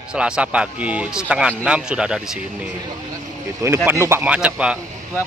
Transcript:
Selasa pagi 5.30 sudah ada di sini. Gitu. Ini penuh Pak, macet Pak.